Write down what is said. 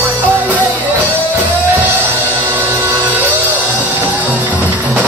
Oh yeah, yeah.